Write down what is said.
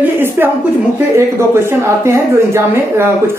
इस पे हम कुछ मुख्य एक दो क्वेश्चन आते हैं जो एग्जाम में कुछ।